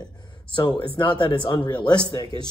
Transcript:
So it's not that it's unrealistic. It's